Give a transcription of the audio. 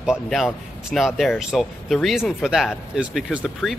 Button down, it's not there. So the reason for that is because the previous